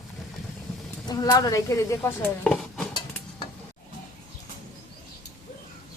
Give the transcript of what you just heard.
এখন লাউটা রেখে দিয়ে কষায়।